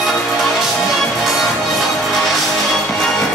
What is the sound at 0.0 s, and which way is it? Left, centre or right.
Music, centre.